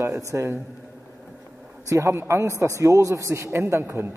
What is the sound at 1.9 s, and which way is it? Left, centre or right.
A man's voice, right.